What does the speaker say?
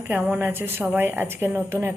কেমন আছে সবাই? আজকে নতুন।